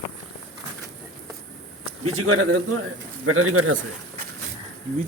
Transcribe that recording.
বিচি কয়টা দেখেন তো, ব্যাটারি কয়টা আছে?